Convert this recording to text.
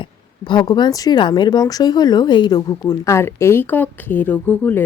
ভগবান শ্রীরামের বংশই হলো এই রঘুকুল। আর এই কক্ষে রঘুকুলের